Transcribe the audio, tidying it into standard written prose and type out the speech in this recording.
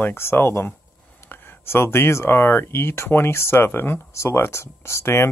Like sell them. So these are E27, so that's standard.